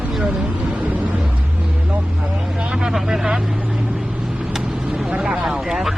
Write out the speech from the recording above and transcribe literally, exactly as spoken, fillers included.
มีร่มครับ หน้ากากกันแก๊ส